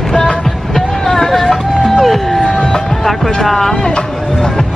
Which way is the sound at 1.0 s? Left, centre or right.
Centre.